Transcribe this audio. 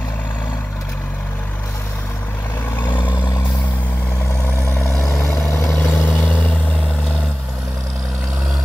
(no speech)